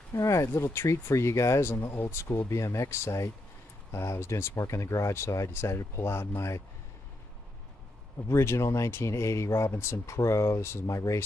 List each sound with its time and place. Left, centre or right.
0.2 s speech: left
8.3 s speech: left